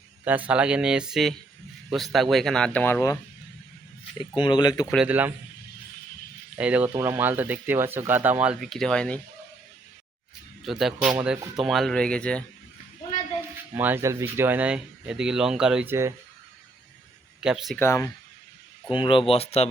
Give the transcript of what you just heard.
তার শালাকে নিয়ে এসেছি, বসে থাকবো এখানে, আড্ডা মারবো। এই কুমড়োগুলো একটু খুলে দিলাম। এই দেখো তোমরা মালটা দেখতেই পাচ্ছ, গাদা মাল বিক্রি হয়নি। তো দেখো আমাদের কত মাল রয়ে গেছে, মাল টাল বিক্রি হয় নাই। এদিকে লঙ্কা রয়েছে, ক্যাপসিকাম, কুমড়ো বস্তা।